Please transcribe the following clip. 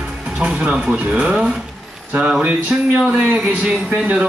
청순한 포즈. 자, 우리 측면에 계신 팬 여러분.